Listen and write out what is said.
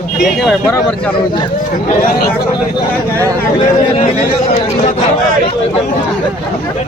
બરાબર ચાલુ છે.